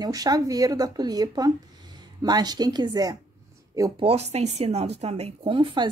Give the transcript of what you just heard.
O chaveiro da tulipa, mas quem quiser, eu posso estar ensinando também como fazer.